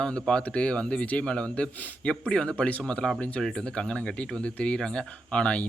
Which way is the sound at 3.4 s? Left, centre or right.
Centre.